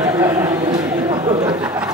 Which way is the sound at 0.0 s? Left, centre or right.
Centre.